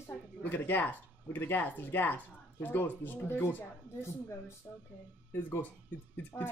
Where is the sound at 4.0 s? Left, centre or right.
Left.